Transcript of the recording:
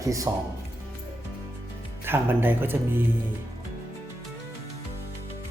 ที่ 2 ข้างบันไดก็จะมี